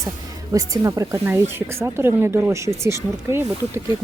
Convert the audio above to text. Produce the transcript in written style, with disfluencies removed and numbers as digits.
Ось ці, наприклад, навіть фіксатори, вони дорожчі, ці шнурки, бо тут такі як